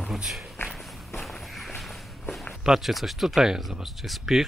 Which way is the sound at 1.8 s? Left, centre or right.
Centre.